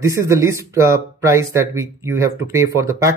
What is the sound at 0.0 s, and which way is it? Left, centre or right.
Speech, centre.